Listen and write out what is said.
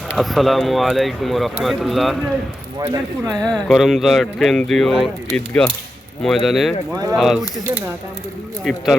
আসসালামু আলাইকুম রহমতুল্লাহ। করমজা কেন্দ্রীয় ঈদগাহ ময়দানে আজ ইফতার।